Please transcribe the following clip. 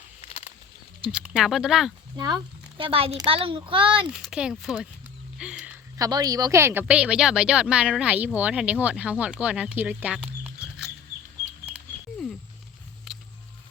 หนาวป่ะตุล่า หนาวสบายดีป้าลุงทุกคน แข่งฝน เขาบอดีบอแข่งกับเป๊ะบะยอดบะยอดมานะรถไถอีพอทันได้หอดเฮาหอดก่อนนะขี่รถจักร